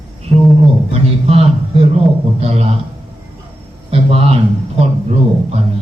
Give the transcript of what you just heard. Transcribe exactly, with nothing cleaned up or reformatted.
สู่โลกพระนิพพานคือโลกุตระ ไปบ้านพ้นโลกพนะ